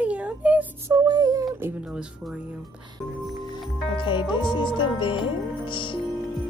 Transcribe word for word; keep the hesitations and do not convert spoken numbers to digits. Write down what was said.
A M It's two A M Even though it's four A M Okay, this is the bench.